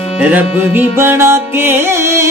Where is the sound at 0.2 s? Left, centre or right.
Centre.